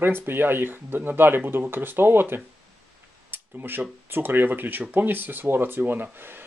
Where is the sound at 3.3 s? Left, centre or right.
Right.